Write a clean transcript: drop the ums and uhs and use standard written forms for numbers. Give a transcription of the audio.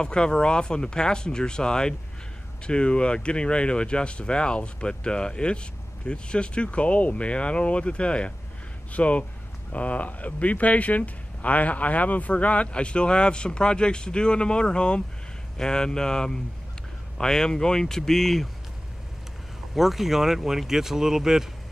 Cover off on the passenger side to getting ready to adjust the valves, but it's just too cold, man. I don't know what to tell you. So be patient. I haven't forgot. I still have some projects to do on the motorhome, and I am going to be working on it when it gets a little bit.